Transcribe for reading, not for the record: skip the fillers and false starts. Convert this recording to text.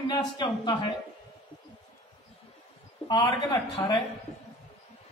विन्यास क्या होता है? आर्गन 18।